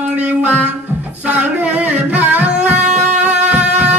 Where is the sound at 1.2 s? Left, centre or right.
Right.